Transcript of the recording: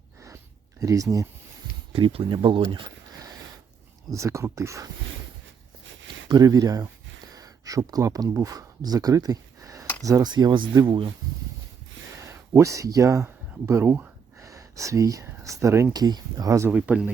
Різні кріплення балонів. Закрутив. Перевіряю, щоб клапан був закритий. Зараз я вас здивую. Ось я беру свій старенький газовий пальник.